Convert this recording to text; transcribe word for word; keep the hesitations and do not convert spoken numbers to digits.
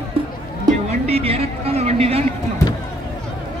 இங்க வண்டி இறக்காத வண்டி தான் நிக்கணும்.